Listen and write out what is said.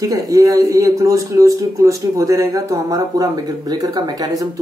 ठीक है, ये close close trip close trip होते रहेगा तो हमारा पूरा ब्रेकर का मैकेनिज्म।